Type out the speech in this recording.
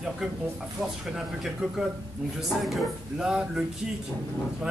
C'est-à-dire que, bon, à force, je connais un peu quelques codes. Donc je sais que là, le kick,